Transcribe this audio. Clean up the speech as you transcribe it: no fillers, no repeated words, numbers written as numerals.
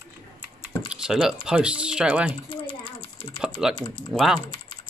So look, post straight away. Like, wow.